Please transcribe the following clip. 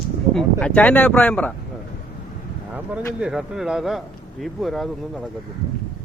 അച്ചായന്റെ അഭിപ്രായം പറ. ഞാൻ പറഞ്ഞില്ലേ, ഷട്ടർ ഇടാതെ ജീപ്പ് വരാതെ ഒന്നും നടക്കത്തില്ല.